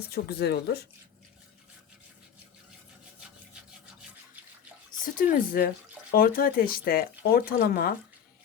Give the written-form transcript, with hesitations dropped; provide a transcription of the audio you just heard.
Çok güzel olur. Sütümüzü orta ateşte ortalama